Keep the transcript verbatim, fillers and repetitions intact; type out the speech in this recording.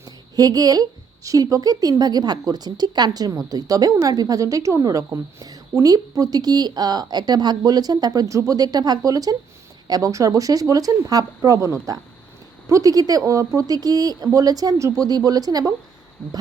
Hegel শিল্পকে তিন ভাগে ভাগ করেছেন, ঠিক কান্টের মতোই, তবে ওনার বিভাজনটা একটু অন্যরকম। উনি প্রতীকী একটা ভাগ বলেছেন, তারপর ধ্রুপদী একটা ভাগ বলেছেন এবং সর্বশেষ বলেছেন ভাব প্রবণতা। প্রতীকীতে প্রতীকী বলেছেন, ধ্রুপদী বলেছেন এবং।